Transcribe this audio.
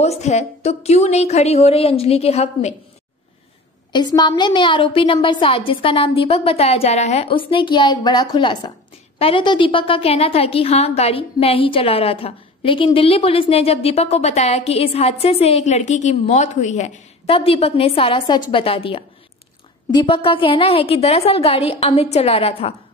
दोस्त है तो क्यों नहीं खड़ी हो रही अंजलि के हक में। इस मामले में आरोपी नंबर 7, जिसका नाम दीपक बताया जा रहा है, उसने किया एक बड़ा खुलासा। पहले तो दीपक का कहना था कि हाँ, गाड़ी मैं ही चला रहा था, लेकिन दिल्ली पुलिस ने जब दीपक को बताया कि इस हादसे से एक लड़की की मौत हुई है, तब दीपक ने सारा सच बता दिया। दीपक का कहना है कि दरअसल गाड़ी अमित चला रहा था।